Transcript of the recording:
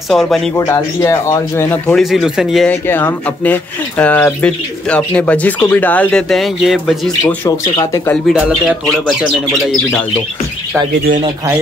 और बनी को डाल दिया है। और जो है ना थोड़ी सी लहसुन ये है कि हम अपने बजीज को भी डाल देते हैं। ये बजीज बहुत शौक से खाते हैं, कल भी डाला था यार, थोड़ा बचा, मैंने बोला ये भी डाल दो ताकि जो है ना खाए।